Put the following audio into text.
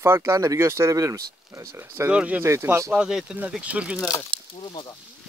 Farklar ne? Bir gösterebilir misin? Mesela senin zeytinin. Göreceğimiz farklar zeytinledik sürgünleri kurumadan.